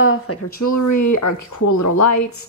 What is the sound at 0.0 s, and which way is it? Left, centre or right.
Speech, left.